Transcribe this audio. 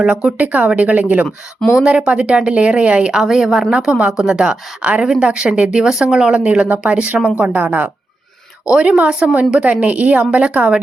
കുട്ടിക്കാവടികളെങ്കിലും 3.5 പതിറ്റാണ്ടിലേറെയായി അവയെ വർണ്ണാഭമാക്കുന്നത് അരവിന്ദാക്ഷന്റെ ദിവസങ്ങളോളം നീളുന്ന പരിശ്രമം കൊണ്ടാണ്. ഒരു മാസം മുൻപ് തന്നെ ഈ അമ്പലക്കാവടി.